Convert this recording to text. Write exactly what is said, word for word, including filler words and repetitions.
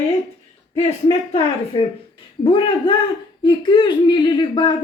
Ait pesmet tarifi. Burada iki yüz milililik badem.